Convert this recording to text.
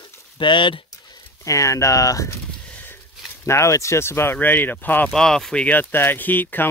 bed, and now it's just about ready to pop off. We got that heat coming.